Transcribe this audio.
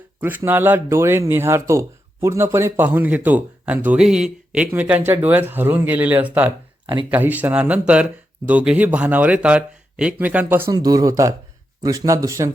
कृष्णाला डोळे निहारतो, पूर्णपणे पाहून घेतो आणि दोघेही एकमेकांच्या डोळ्यात हरवून गेलेले असतात. आणि काही क्षणानंतर दोघेही भानावर येतात, एकमेकांपासून दूर होतात. कृष्णा दुष्यंत.